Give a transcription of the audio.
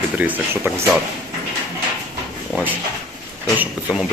Підріз, якщо так взяти. Ось. Те, що по цьому.